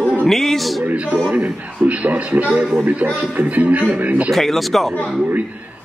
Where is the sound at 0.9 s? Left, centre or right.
Right.